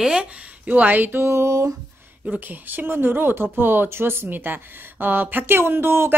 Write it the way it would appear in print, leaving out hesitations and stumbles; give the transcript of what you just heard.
요 아이도 이렇게 신문으로 덮어 주었습니다. 밖에 온도가